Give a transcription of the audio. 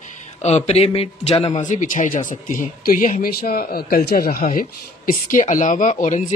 Pray mat जानमाज़ें बिछाई जा सकती हैं। तो ये हमेशा कल्चर रहा है। इसके अलावा औरंगज़ेब।